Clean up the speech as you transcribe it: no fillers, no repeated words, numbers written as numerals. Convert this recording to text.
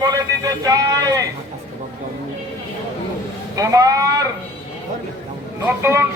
বলে দিতে চাই, তোমার নতুন।